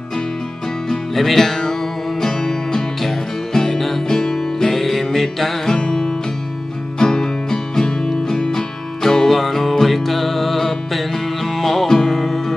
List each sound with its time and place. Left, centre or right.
1.1 s music: centre
4.1 s music: centre
4.4 s music: centre
5.7 s music: left